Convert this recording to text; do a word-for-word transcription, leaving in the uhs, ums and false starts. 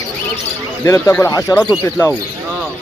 دي اللي بتاكل حشرات وبتتلون. آه.